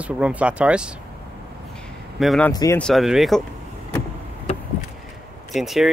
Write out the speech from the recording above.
With run flat tires. Moving on to the inside of the vehicle. The interior.